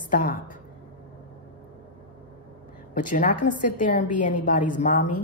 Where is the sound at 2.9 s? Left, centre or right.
Left.